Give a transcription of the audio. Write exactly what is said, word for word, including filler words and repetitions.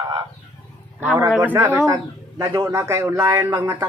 Maura gud na bisag ladyo na kay online mga.